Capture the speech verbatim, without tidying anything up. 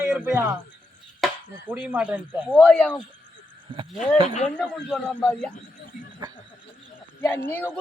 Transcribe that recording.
இருப்பியா? நீ குடிக்க மாட்டேன்ட்ட. போய் அவன் ஏய், என்ன குடி சொல்றான் பாரியா? ஏன் நீங்க?